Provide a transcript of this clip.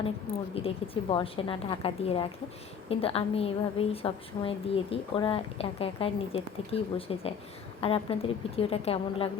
অনেক মুরগি দেখেছি বসে না, ঢাকা দিয়ে রাখে, কিন্তু আমি এভাবেই সবসময় দিয়ে দিই, ওরা একা একা নিজের থেকেই বসে যায়। আর আপনাদের ভিডিওটা কেমন লাগলো?